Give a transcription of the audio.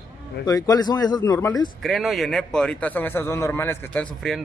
¿Cuáles son esas normales? Creno y Enepo, ahorita son esas dos normales que están sufriendo.